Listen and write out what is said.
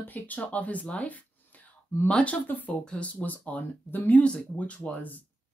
Picture of his life, much of the focus was on the music, which was